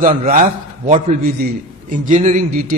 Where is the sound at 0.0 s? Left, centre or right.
Right.